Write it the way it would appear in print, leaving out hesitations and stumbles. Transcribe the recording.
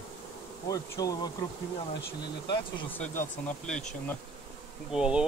Ой, пчелы вокруг меня начали летать, уже садятся на плечи, на голову.